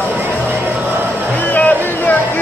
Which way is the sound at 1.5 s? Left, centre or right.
Left.